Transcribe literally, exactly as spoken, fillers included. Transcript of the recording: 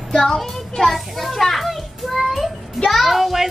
Don't touch the trash. Don't. Oh, why